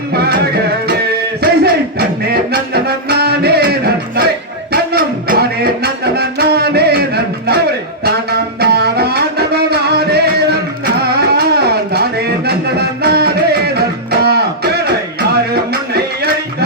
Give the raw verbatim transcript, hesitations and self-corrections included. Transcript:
மகனே. சை சை தன்னே நன்ன நானே நன்னா, தன்னம் தானே நன்ன நானே நன்னா, தனம் தானா நானே நன்னா, தானே நன்ன நானே நன்னா. யாரு முன்னை.